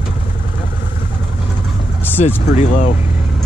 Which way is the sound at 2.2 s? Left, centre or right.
Left.